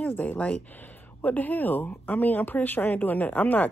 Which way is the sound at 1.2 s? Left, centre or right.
Left.